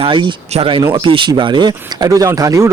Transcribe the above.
ကြီးရာခိုင်နှုန်းအပြည့်ရှိပါတယ်။အဲ့တို့ကြောင့်ဒါလေးကို